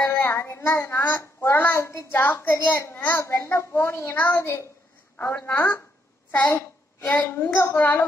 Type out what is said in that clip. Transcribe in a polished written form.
அது என்னதுன்னா, கொரோனா விட்டு ஜாக்கிரதையா இருங்க. வெளில போனீங்கன்னா அது அவ்வளோதான். சரி, எங்கே போனாலும்.